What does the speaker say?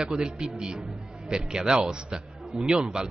Del PD, perché ad Aosta Union Val.